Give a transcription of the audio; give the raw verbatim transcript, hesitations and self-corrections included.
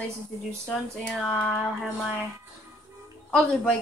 Places to do stunts, and I'll have my other bike.